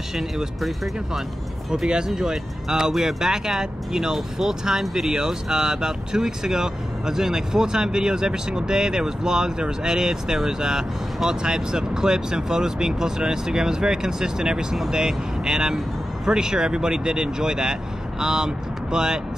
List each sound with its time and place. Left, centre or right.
0.6 s speech: centre
1.7 s speech: right
2.9 s speech: centre; by 19.2 s right